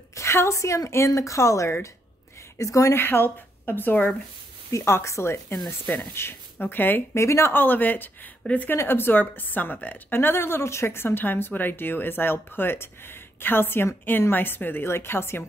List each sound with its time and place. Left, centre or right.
0.1 s a woman's voice: left
3.0 s speech: left
4.6 s a woman's voice: left
7.2 s a woman's voice: left
7.5 s a woman's voice: left